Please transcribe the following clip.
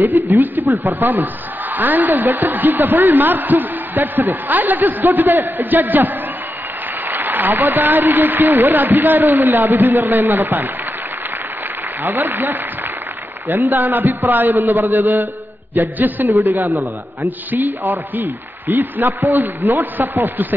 Very beautiful performance. And let us give the full mark to that. And let us go to the judges. അവതാരികയ്ക്ക് ഒരധികാരവുമില്ല വിധി നിർണയം നടത്താൻ. അവർ just എന്താണ് അഭിപ്രായം എന്ന് പറഞ്ഞത് ജഡ്ജസിന് വിടുക എന്നുള്ളതാണ്. And she or he is not suppose to say.